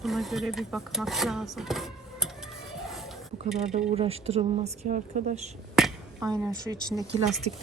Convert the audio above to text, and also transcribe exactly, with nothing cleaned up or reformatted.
Buna göre bir bakmak lazım. Bu kadar da uğraştırılmaz ki arkadaş. Aynen, şu içindeki lastik.